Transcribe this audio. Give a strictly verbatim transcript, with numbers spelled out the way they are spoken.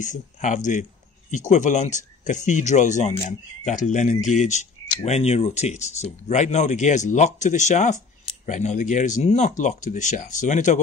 Have the equivalent cathedrals on them that will then engage when you rotate. So right now the gear is locked to the shaft. Right now the gear is not locked to the shaft. So when you talk